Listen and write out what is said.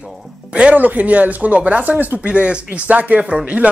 Pero lo genial es cuando abrazan la estupidez y Zac Efron y la